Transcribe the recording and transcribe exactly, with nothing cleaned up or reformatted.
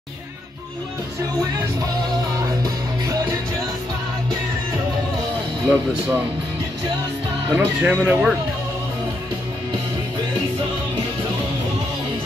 Love this song. And I'm jamming at work.